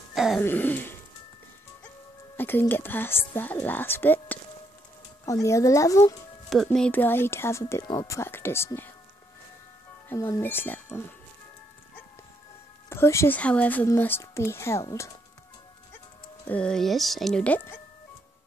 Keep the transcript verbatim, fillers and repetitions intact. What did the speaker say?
Um, I couldn't get past that last bit on the other level, but maybe I'd have a bit more practice now. I'm on this level. Pushes, however, must be held. Uh, yes, I know that.